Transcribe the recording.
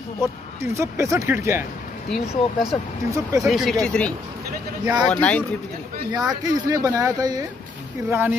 और 365 खिड़कियाँ हैं। 365, 365 363 यहाँ और 953। यहाँ के इसलिए बनाया था ये कि रानी।